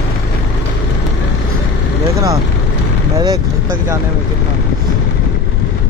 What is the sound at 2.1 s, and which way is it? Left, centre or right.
Vehicle, centre.